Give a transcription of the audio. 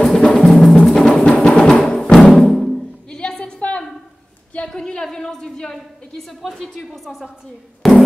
Il y a cette femme qui a connu la violence du viol et qui se prostitue pour s'en sortir.